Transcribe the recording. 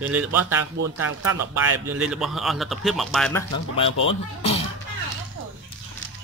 យើងលេងរបស់តាមក្បួនតាមខ្នាតមួយបែប យើងលេងរបស់អស់លទ្ធភាពមួយបែបណាហ្នឹងពុកម៉ែបងប្អូន។